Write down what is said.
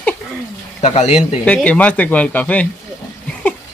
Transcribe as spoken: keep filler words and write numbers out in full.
Está caliente. Te quemaste con el café.